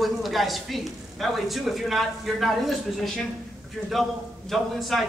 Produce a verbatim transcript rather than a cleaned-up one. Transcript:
Move a guy's feet. That way too, if you're not you're not in this position, if you're double double inside.